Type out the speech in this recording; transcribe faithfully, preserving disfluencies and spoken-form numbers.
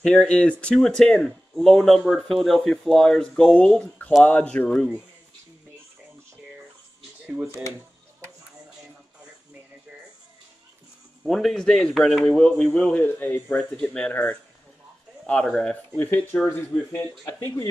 Here is two of ten, low-numbered Philadelphia Flyers gold, Claude Giroux. two of ten. One of these days, Brendan, we will we will hit a Bret the Hitman Hart autograph. We've hit jerseys. We've hit. I think we.